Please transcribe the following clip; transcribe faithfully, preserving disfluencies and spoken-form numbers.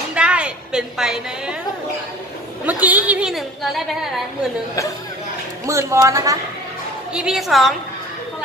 ได้เป็นไปนะ เมื่อกี้ อี พี หนึ่งเราได้ไปเท่าไหร่หมื่นหนึ่ง หมื่นวอนนะคะ อี พี สอง